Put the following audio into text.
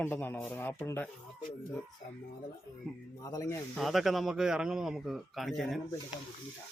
ഉണ്ടെന്നാണ് പറയുന്നത്, ആപ്പിളിന്റെ. ആപ്പിളുണ്ട്, മാതളങ്ങയുണ്ട്. അതൊക്കെ നമുക്ക് ഇറങ്ങുമ്പോൾ നമുക്ക് കാണിക്കാൻ. ഇറങ്ങുമ്പോൾ എടുക്കാൻ ബുദ്ധിമുട്ടാണ്.